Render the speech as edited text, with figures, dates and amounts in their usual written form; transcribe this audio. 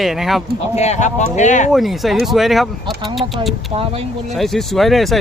นะครับ ของแท้ครับของแท้ โอ้ยนี่ใส่สวยๆนะครับ เอาถังมาใส่ปลาไว้ข้างบนเลย ใส่สวยๆเลยใส่